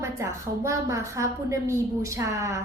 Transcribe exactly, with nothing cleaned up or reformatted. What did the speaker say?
มาจากคำว่ามาฆปุณมีบูชา